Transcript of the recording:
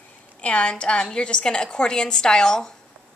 And you're just going to accordion style.